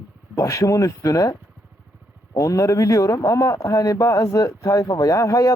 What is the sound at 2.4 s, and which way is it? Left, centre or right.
A man's voice, left.